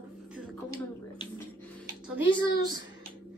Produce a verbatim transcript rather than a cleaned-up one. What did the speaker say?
To the Golden Rift. So these is.